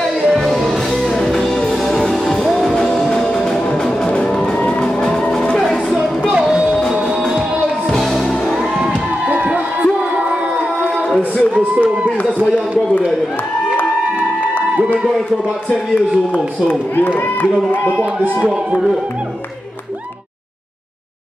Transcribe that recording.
Make some noise! The Silverstone Beats, that's my young brother there, you know. We've been going for about 10 years almost, so yeah, you know, the bond is strong for real.